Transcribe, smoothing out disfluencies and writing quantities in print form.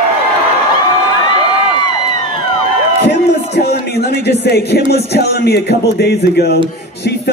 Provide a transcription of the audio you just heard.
Kim was telling me, let me just say, Kim was telling me a couple days ago, she felt